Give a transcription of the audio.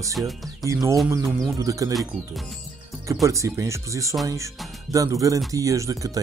E nome no mundo da canaricultura, que participa em exposições, dando garantias de que tem